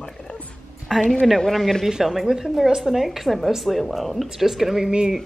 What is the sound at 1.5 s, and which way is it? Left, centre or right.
Speech, centre.